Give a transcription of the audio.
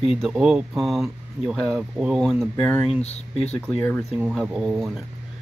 Feed the oil pump, you'll have oil in the bearings. Basically everything will have oil in it.